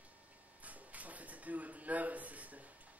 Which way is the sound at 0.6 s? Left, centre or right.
Right.